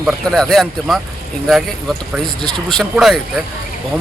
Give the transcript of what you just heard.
ಬರ್ತಾರೆ, ಅದೇ ಅಂತಿಮ. ಹಿಂಗಾಗಿ ಇವತ್ತು ಪ್ರೈಸ್ ಡಿಸ್ಟ್ರಿಬ್ಯೂಷನ್ ಕೂಡ ಐತೆ.